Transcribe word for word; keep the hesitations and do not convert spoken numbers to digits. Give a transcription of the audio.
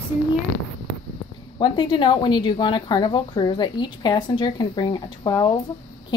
In here. One thing to note when you do go on a Carnival cruise that each passenger can bring a twelve.